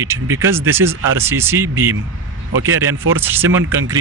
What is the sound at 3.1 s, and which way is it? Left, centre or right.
Speech, centre.